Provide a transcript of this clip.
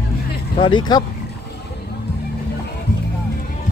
สวัสดีครับ.